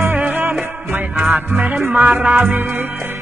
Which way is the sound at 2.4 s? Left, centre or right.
Right.